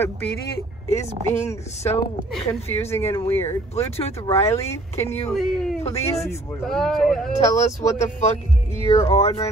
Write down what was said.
Beatty is being so confusing and weird. Bluetooth Riley, can you please tell us what the fuck you're on right